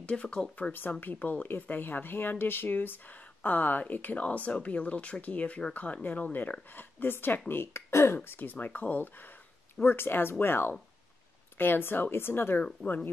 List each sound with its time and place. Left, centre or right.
0.0 s speech: centre
0.6 s speech: left